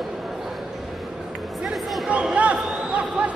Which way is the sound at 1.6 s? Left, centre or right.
Centre.